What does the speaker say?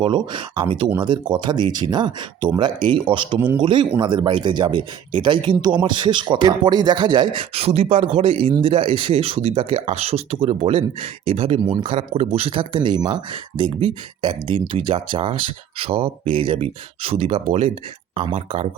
বলো, আমি তো ওনাদের কথা দিয়েছি না, তোমরা এই অষ্টমঙ্গলেই ওনাদের বাড়িতে যাবে, এটাই কিন্তু আমার শেষ কথা। এরপরেই দেখা যায় সুদীপার ঘরে ইন্দিরা এসে সুদীপাকে আশ্বস্ত করে বলেন, এভাবে মন খারাপ করে বসে থাকতে নেই মা, দেখবি একদিন তুই যা চাস সব পেয়ে যাবি। সুদীপা বলেন, আমার কারো।